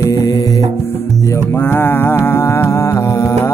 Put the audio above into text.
Ya.